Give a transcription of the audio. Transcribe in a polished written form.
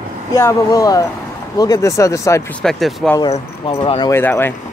Yeah, but we'll get this other side perspectives while we're on our way that way.